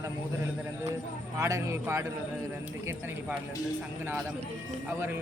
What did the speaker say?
ஊதுறதுலேருந்து, பாடல்கள் பாடுறதுலேருந்து, கீர்த்தனைகள் பாடுறதுலேருந்து, சங்குநாதம் அவர்கள்.